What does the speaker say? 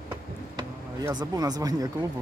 Я забыл название клуба.